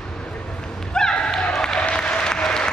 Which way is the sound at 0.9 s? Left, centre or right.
Centre.